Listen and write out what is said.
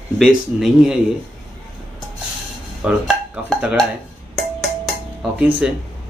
Base नहीं है ये, और काफ़ी तगड़ा है। हॉकिंस है।